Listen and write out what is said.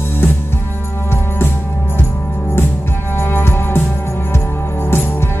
(no speech)